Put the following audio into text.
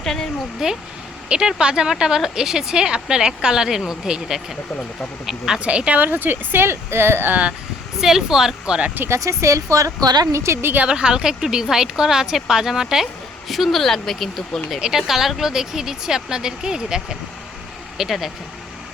প্যাটার্নের মধ্যে এটার পাজামাটা আবার এসেছে আপনার এক কালারের মধ্যে, এই যে দেখেন। আচ্ছা, এটা আবার হচ্ছে সেলফ ওয়ার্ক করা, ঠিক আছে, সেলফ ওয়ার্ক করা, নিচের দিকে আবার হালকা একটু ডিভাইড করা আছে পাজামাটায়, সুন্দর লাগবে কিন্তু পরলে। এটার কালারগুলো দেখিয়ে দিচ্ছি আপনাদেরকে, এই যে দেখেন, এটা দেখেন।